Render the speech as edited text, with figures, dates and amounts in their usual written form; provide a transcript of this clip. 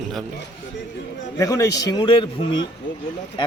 আপনি দেখুন, এই সিঙ্গুরের ভূমি।